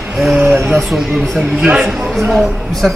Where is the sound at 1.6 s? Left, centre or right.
Centre.